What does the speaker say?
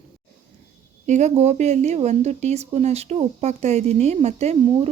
ಈಗ ಗೋಬಿಯಲ್ಲಿ 1 ಟೀ ಸ್ಪೂನಷ್ಟು ಉಪ್ಪು ಹಾಕ್ತಾಯಿದ್ದೀನಿ ಮತ್ತು 3.